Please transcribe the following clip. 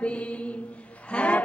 Happy.